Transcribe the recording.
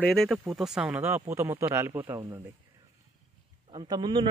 ఏదైతే పూత వస్తూ ఉన్నదో ఆ పూత మొత్తం రాలిపోతూ ఉందండి. అంతకుముందు.